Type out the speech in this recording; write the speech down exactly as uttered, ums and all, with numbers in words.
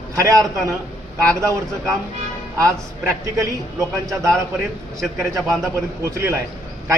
खऱ्या अर्थानं कागदावरचं काम आज प्रॅक्टिकली लोकांच्या दारापर्यंत, शेतकऱ्याच्या बांधापर्यंत पोहोचलेलं आहे. काही.